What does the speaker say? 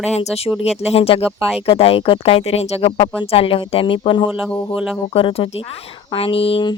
ह्यांचा शूट घेतला. ह्यांच्या गप्पा ऐकत ऐकत काहीतरी ह्यांच्या गप्पा पण चालल्या होत्या. मी पण होला हो होला हो करत होती आणि.